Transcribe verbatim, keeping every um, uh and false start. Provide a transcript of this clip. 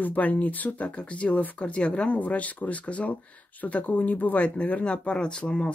В больницу, так как, сделав кардиограмму, врач скорой сказал, что такого не бывает. Наверное, аппарат сломался.